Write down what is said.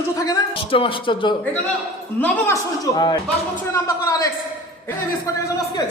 থাকে না? অষ্টম আশ্চর্য। এটা হলো নবম আশ্চর্য। 10 বছরের নাম্বার করা আরএক্স। এটা বেশ কত টাকা আজকে?